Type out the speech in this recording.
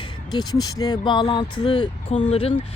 Geçmişle bağlantılı konuların.